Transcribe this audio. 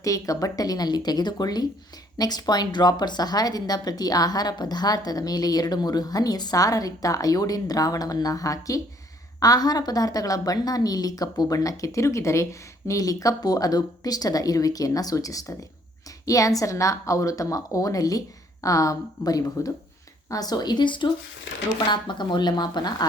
ಪ್ರತ್ಯೇಕ ಬಟ್ಟಲಿನಲ್ಲಿ ತೆಗೆದುಕೊಳ್ಳಿ. Next point, dropper ಸಹಾಯದಿಂದ ಪ್ರತಿ ಆಹಾರ ಪದಾರ್ಥದ ಮೇಲೆ 2-3 ಹನಿ ಸಾರರಿಕ್ತ ಅಯೋಡಿನ್ ದ್ರಾವಣವನ್ನು ಹಾಕಿ. ಆಹಾರ ಪದಾರ್ಥಗಳ ಬಣ್ಣ ನೀಲಿ ಕಪ್ಪು ಬಣ್ಣಕ್ಕೆ ತಿರುಗಿದರೆ ನೀಲಿ ಕಪ್ಪು ಅದು ಪಿಷ್ಟದ ಇರುವಿಕೆಯನ್ನು ಸೂಚಿಸುತ್ತದೆ. ಈ ಆನ್ಸರನ್ನು ಅವರು ತಮ್ಮ ಓನಲ್ಲಿ ಬರಿಬಹುದು. ಸೊ ಇದಿಷ್ಟು ರೂಪಣಾತ್ಮಕ ಮೌಲ್ಯಮಾಪನ.